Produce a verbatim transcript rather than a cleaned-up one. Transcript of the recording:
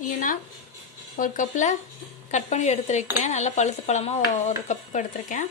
இங்கே நான் ஒரு கப்பில் கட் பண்ணி எடுத்துருக்கேன். நல்லா பழுத்த பழமாக ஒரு கப் எடுத்திருக்கேன்.